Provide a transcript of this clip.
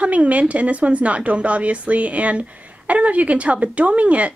Humming Mint, and this one's not domed obviously, and I don't know if you can tell, but doming it